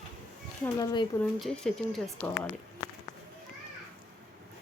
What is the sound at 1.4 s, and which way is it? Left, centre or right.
Speech, centre.